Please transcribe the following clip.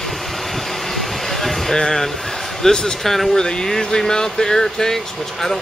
And this is kind of where they usually mount the air tanks, which I don't